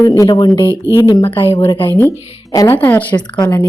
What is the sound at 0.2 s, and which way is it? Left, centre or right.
A woman's voice, centre.